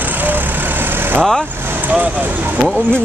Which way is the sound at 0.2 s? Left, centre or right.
Right.